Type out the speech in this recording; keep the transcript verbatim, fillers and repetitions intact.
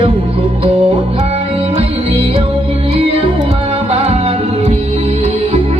สุโขทัยไม่เลี้ยวไม่เลี้ยวมาบ้านมี